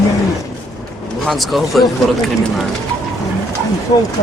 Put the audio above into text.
Луганская область, город Кременная.